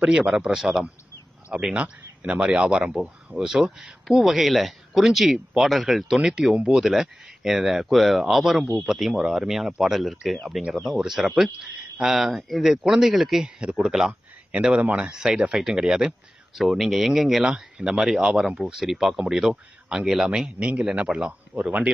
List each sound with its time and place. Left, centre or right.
0.5 s speech: centre
13.6 s speech: right; by 17.5 s centre
17.5 s speech: centre
20.5 s speech: right
21.1 s speech: centre